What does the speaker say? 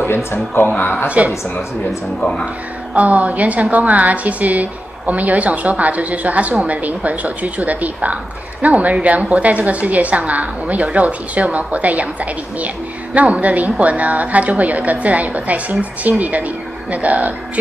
元辰宫啊，到底什么是元辰宫啊？哦，元辰宫啊，其实我们有一种说法，就是说它是我们灵魂所居住的地方。那我们人活在这个世界上啊，我们有肉体，所以我们活在阳宅里面。那我们的灵魂呢，它就会有一个自然有个在心里的那个居。